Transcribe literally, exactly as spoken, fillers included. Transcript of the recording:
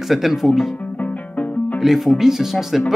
Certaines phobies. Les phobies, ce sont ces peurs.